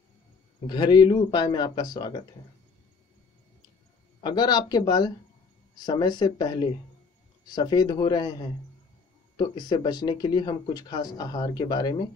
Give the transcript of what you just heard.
घरेलू उपाय में आपका स्वागत है। अगर आपके बाल समय से पहले सफ़ेद हो रहे हैं तो इससे बचने के लिए हम कुछ खास आहार के बारे में।